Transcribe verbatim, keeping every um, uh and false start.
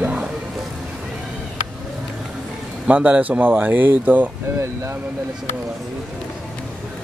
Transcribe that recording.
Mándale eso más bajito. Es verdad, mándale eso más bajito.